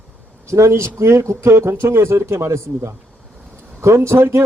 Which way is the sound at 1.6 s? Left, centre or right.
Right.